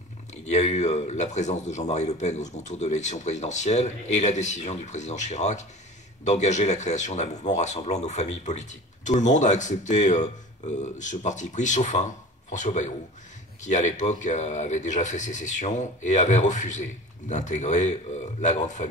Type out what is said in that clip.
Il y a eu la présence de Jean-Marie Le Pen au second tour de l'élection présidentielle et la décision du président Chirac d'engager la création d'un mouvement rassemblant nos familles politiques. Tout le monde a accepté ce parti pris, sauf un, François Bayrou, qui à l'époque avait déjà fait sécession et avait refusé d'intégrer la grande famille.